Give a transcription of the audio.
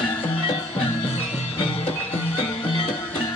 (no speech)